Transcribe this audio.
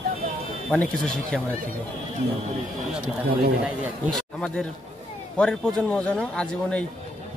অনেক কিছু শিখি আমরা থেকে। আমাদের পরের প্রজন্ম যেন আজীবন এই।